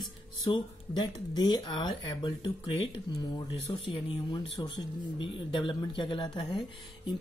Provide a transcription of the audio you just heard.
So that they are able to create more resource, यानी human resource development क्या कहलाता है?